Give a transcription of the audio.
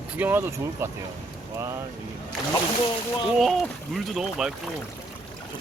구경하도 좋을 것 같아요. 와, 여기 우와, 물도 너무 맑고.